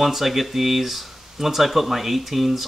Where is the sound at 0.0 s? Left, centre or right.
Centre.